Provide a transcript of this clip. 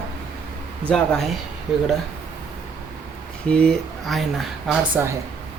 जागा आहे इकडं. ही आहे ना आरसा आहे.